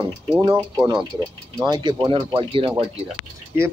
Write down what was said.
Uno con otro. No hay que poner cualquiera en cualquiera. Y